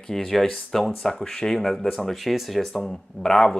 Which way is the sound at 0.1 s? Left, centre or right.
Centre.